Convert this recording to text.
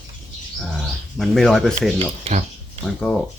มันไม่100%หรอก ครับ มันก็